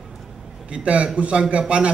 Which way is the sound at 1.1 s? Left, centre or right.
Right.